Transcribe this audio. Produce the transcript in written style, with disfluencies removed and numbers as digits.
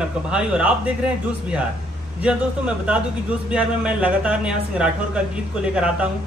आपका भाई और आप देख रहे हैं जोश बिहार। जी हाँ दोस्तों, मैं बता दूं कि जोश बिहार में मैं लगातार नेहा सिंह राठौर का गीत को लेकर आता हूं।